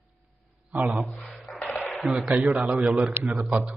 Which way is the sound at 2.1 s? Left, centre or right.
Centre.